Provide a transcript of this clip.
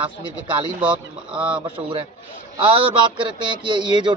कश्मीर के कालीन बहुत मशहूर हैं। अगर बात करते हैं कि ये जो।